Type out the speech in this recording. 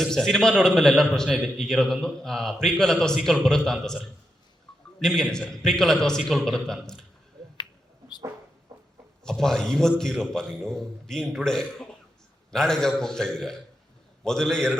Cinema ನೋಡಿದ್ಮೇಲೆ ಎಲ್ಲರ ಪ್ರಶ್ನೆ ಇದೆ ಈಗಿರೋದೊಂದು, ಪ್ರೀಕ್ವೆಲ್ ಅಥವಾ ಸೀಕ್ವಲ್ ಬರುತ್ತಾ ಅಂತ ಸರ್. ನಿಮಗೇನೆ ಸರ್, ಪ್ರೀಕ್ವೆಲ್ ಅಥವಾ ಸೀಕ್ವಲ್ ಬರುತ್ತಾ ಅಂತ? ಅಪ್ಪ, ಇವತ್ತಿರಪ್ಪ ನೀನು, be in today. ನಾಳೆಗೆ ಯಾಕೆ ಹೋಗ್ತಾ ಇದ್ದೀರಾ? ಮೊದಲೇ ಎರಡು.